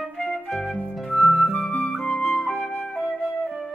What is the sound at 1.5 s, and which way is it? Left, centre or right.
Music, left.